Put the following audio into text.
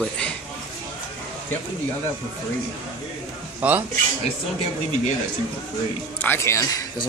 Can't believe you got that for free. Huh? I still can't believe you gave that to you for free. I can, because